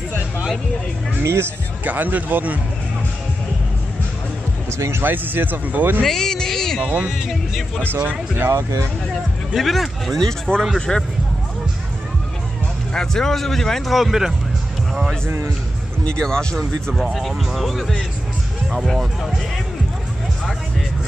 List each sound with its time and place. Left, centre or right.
1.2 s a man's voice: right
1.9 s speech: right
4.6 s speech: right
5.0 s speech: right
6.0 s a sound: centre
6.8 s speech: right
7.2 s speech: centre
7.9 s speech: right
9.6 s a man's voice: centre
12.9 s a man's voice: centre
13.9 s speech: centre
15.2 s a man's voice: right
16.1 s a man's voice: centre
16.5 s speech: centre